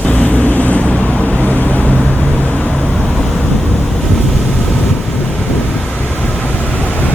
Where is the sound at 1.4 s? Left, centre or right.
Left.